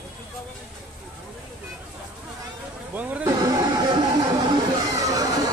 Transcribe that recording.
বন্ধ করে।